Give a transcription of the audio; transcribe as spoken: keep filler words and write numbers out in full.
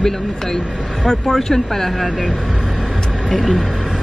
Kabilang side. Or portion pala rather. Ayan.